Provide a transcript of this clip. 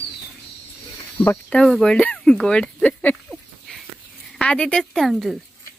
बघता गोड गोड. हा, तिथेच थांब तू.